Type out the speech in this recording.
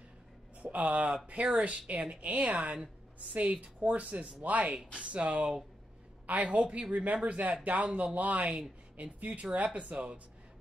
Parrish and Anne saved Horse's life. So I hope he remembers that down the line in future episodes.